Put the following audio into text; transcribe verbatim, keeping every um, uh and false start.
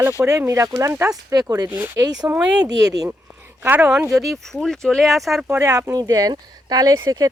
ভালো করে মিরাকুলানটা স্প্রে করে দিন, এই সময়েই দিয়ে দিন। কারণ যদি ফুল চলে আসার পরে আপনি দেন তাহলে সেক্ষেত্রে।